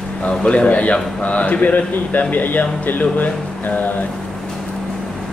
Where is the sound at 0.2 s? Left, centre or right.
Left.